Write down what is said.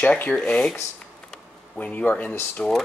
Check your eggs when you are in the store.